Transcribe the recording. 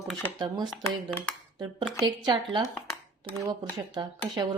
वापरू शकता मस्त एकदम. तर प्रत्येक चाटला तुम्ही वापरू शकता कशावर.